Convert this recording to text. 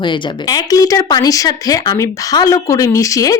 হয়ে যাবে। 1 লিটার পানির সাথে আমি ভালো করে মিশিয়ে